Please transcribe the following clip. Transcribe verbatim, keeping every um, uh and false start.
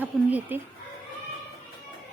थापून घेते.